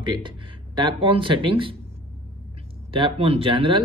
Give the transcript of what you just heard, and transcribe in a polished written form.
Update. Tap on settings, tap on general.